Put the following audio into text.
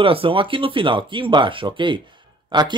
Aqui no final, aqui embaixo, ok? Aqui.